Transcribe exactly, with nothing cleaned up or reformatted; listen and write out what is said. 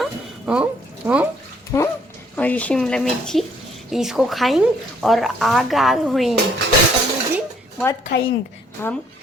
हाँ हाँ हाँ और ये शिमला मिर्ची, इसको खाएंगे और आग आग होएंगे, समझे? मत खाएंगे हम.